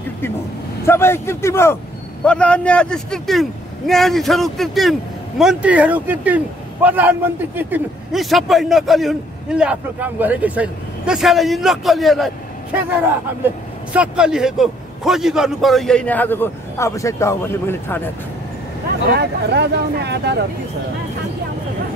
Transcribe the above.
कृत्रिम हो, सबै कृत्रिम हो। प्रधान न्यायाधीश कृत्रिम, न्यायाधीशहरू कृत्रिम, मन्त्रीहरू कृत्रिम, प्रधानमन्त्री कृत्रिम, यी सबै नक्कली हुन्। यिनले आफ्नो काम गरेकै छैन। त्यसकारण यी नक्कलीहरूलाई खेदेर हामीले सक्कलीहरूको खोजी गर्नु पर्यो। यही नै आजको आवश्यकता हो भन्ने मैले ठानेको छु। राजा आउने आधारहरू के छ?